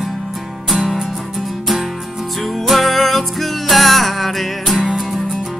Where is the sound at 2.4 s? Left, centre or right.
Centre.